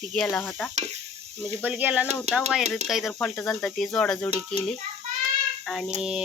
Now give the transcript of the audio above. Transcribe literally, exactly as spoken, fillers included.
ती गेला होता, म्हणजे बल गेला नव्हता, वायरीत काहीतरी फॉल्ट झाला होता, ती जोडाजोडी केली आणि.